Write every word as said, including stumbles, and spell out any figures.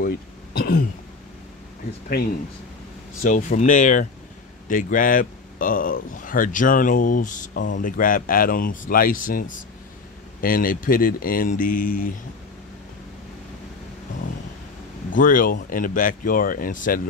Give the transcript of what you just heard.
His paintings. So from there, they grab uh, her journals, um, they grab Adam's license, and they put it in the um, grill in the backyard and set it.